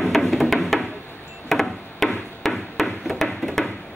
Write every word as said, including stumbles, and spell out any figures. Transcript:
(no speech)